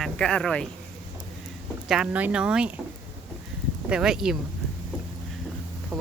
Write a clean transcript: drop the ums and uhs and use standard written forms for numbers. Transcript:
ารก็อร่อย จานน้อยๆ แต่ว่าอิ่ม